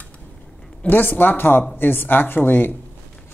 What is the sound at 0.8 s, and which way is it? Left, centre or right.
Speech, left.